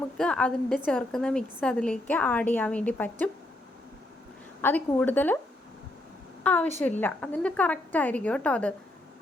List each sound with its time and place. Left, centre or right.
0.2 s a woman's voice: centre
4.6 s a woman's voice: centre
6.4 s a woman's voice: centre